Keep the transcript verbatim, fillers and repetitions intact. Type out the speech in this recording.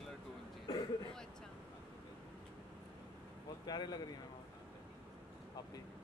Tone change. ओ अच्छा। बहुत प्यारे लग रही हैं मैम आप। आप भी।